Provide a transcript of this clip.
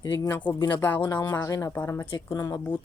Tinignan ko, binaba ko na ang makina para ma-check ko na mabuti.